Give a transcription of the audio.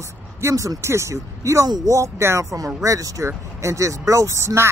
Give them some tissue. You don't walk down from a register and just blow snot.